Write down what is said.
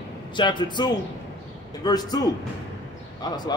Chapter 2 and verse 2.